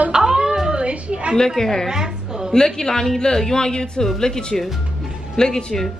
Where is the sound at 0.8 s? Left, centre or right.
Right.